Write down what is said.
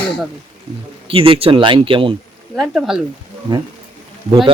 হবে। কি দেখছেন, লাইন কেমন? লাইন তো ভালোই। হ্যাঁ, ভোটার।